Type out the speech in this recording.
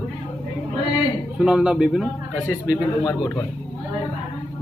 શું નામ તમારા બેબીનું? કશિશ બિપિન કુમાર ગોઠવાલ.